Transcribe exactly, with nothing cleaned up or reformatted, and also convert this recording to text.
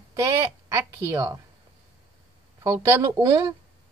Até aqui, ó. Faltando um.